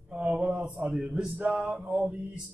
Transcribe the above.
What else are there? Risda and all these.